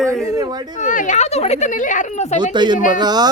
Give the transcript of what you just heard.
ಯಾವ್ದು ಹೊಡಿತಾನಿಲ್ಲ ಯಾರನ್ನು. ಭೂತಯ್ಯನ್ ಮಗ.